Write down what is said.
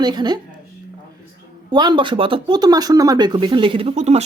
এখানে 1 বসাবো, অর্থাৎ প্রথম আসন্ন নাম্বার বের করবো। এখানে লিখে দিব প্রথম।